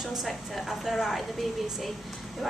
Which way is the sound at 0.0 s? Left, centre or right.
Centre.